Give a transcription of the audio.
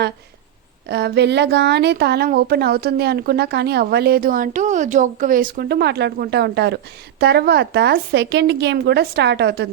వెళ్ళగానే తాళం ఓపెన్ అవుతుంది అనుకున్నా కానీ అవ్వలేదు అంటూ జోక్ వేసుకుంటూ మాట్లాడుకుంటూ ఉంటారు. తర్వాత సెకండ్ గేమ్ కూడా స్టార్ట్ అవుతుంది.